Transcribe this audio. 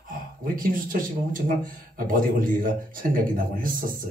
우리 김수철 씨 보면 정말 버디 홀리가 생각이 나곤 했었어요.